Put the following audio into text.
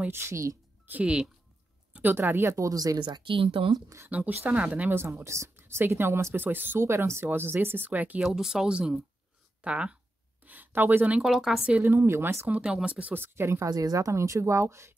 Prometi que eu traria todos eles aqui, então não custa nada, né, meus amores? Sei que tem algumas pessoas super ansiosas. Esse square aqui é o do solzinho, tá? Talvez eu nem colocasse ele no meu, mas como tem algumas pessoas que querem fazer exatamente igual,